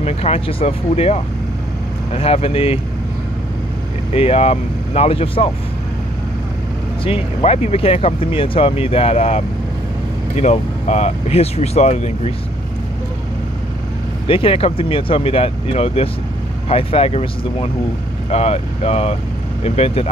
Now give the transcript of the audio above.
Conscious of who they are and having a knowledge of self. See, white people can't come to me and tell me that history started in Greece. They can't come to me and tell me that this Pythagoras is the one who invented.